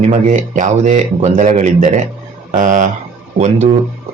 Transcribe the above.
ನಿಮಗೆ ಯಾವುದೇ ಗೊಂದಲಗಳಿದ್ದರೆ ಒಂದು.